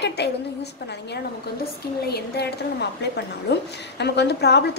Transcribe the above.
தயிர் வந்து யூஸ் பண்ணாதீங்க. ஏன்னா நமக்கு வந்து ஸ்கின்ல எந்த இடத்துல நம்ம அப்ளை பண்ணாலும் நமக்கு வந்து ப்ராப்ளத்தை.